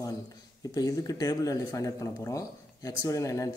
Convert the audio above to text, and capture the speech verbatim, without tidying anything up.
One. இப்போ இதுக்கு table value find out பண்ண போகிறோம். எக்ஸ் வேல்யூ என்னன்னு.